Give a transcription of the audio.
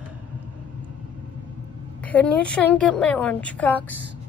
Can you try and get my orange Crocs?